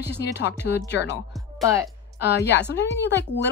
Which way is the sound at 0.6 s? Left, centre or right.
Left.